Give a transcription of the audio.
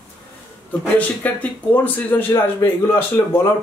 তো প্রিয় শিক্ষার্থী, কোন সৃজনশীল আসবে এগুলো আসলে বলাও।